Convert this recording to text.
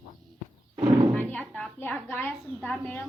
आणि आता आपल्या गाया सुद्धा मेळ.